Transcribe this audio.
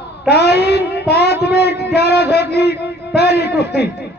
Time 5 minute 1100 की पहली कुश्ती।